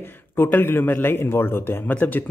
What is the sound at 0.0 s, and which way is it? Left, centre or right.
A man's voice, left.